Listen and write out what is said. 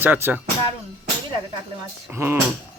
আচ্ছা আচ্ছা, দারুণ হেভি লাগে কাতলে মাছ। হুম।